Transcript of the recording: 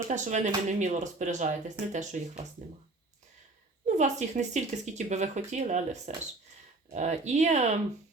Про те, що ви ними невміло розпоряджаєтесь, не те, що їх у вас нема. Ну, у вас їх не стільки, скільки би ви хотіли, але все ж. І